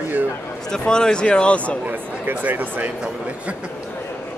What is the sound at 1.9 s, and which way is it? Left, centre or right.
Speech, right.